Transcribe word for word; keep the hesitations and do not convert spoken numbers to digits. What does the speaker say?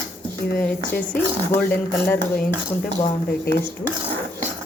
ఇవి వచ్చేసి golden colour వేయించుకుంటే బాగుంటాయి టేస్ట్.